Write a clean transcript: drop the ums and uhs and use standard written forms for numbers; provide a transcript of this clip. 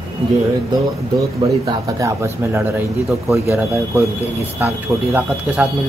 जो है दो दो बड़ी ताकतें आपस में लड़ रही थी, तो कोई कह रहा था कोई उनके इस छोटी ताकत के साथ मिल।